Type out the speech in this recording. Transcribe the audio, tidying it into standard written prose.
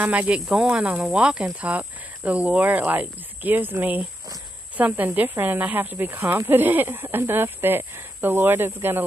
I get going on a walk and talk, the Lord like just gives me something different, and I have to be confident enough that the Lord is going to